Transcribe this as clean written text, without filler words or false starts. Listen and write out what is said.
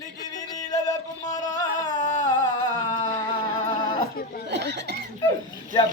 இன்னைக்கு வீதியில வேப்ப மரம். என்.